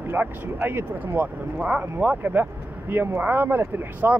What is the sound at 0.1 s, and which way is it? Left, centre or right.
Speech, right.